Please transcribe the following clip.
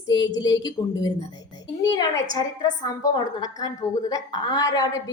സ്റ്റേജിലേക്ക് കൊണ്ടുവരുന്നത്. പിന്നീടാണ് ചരിത്ര സംഭവം അവിടെ നടക്കാൻ പോകുന്നത്. ആരാണ്?